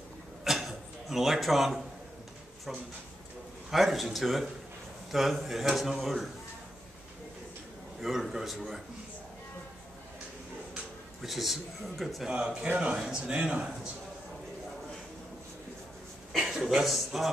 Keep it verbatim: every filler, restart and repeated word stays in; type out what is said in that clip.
An electron from hydrogen to it, does, it has no odor. The odor goes away, which is a good thing. Uh, cations and anions. So that's